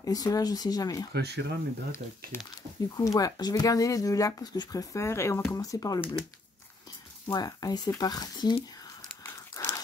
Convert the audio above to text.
Et ceux-là, je sais jamais. Reshiram et Drattak. Du coup, voilà. Je vais garder les deux là parce que je préfère. Et on va commencer par le bleu. Voilà, allez, c'est parti.